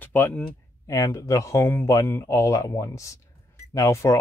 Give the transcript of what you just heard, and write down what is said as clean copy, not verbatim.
Button and the home button all at once. Now for